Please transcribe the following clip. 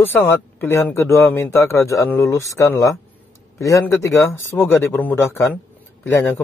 Sangat. Pilihan kedua, minta kerajaan luluskanlah. Pilihan ketiga, semoga dipermudahkan. Pilihan yang